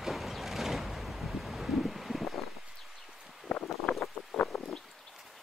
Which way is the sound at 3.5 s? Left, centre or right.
Left.